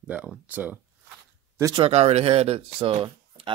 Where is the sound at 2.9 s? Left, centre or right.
Right.